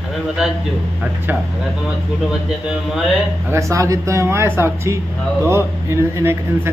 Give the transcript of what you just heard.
हमें बता दो। अच्छा। अगर तुम्हारा छोटो बच्चा तुम्हें मारे, अगर साकेत तुम्हें मारे साक्षी, हाँ। तो इनसे।